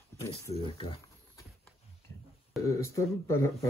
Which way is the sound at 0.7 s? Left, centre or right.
Centre.